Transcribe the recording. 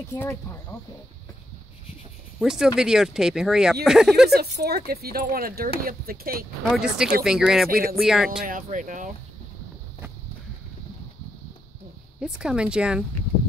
The carrot part, okay. We're still videotaping. Hurry up. You use a fork if you don't want to dirty up the cake. Oh, just stick your finger in it. We aren't. Have right now. It's coming, Jen.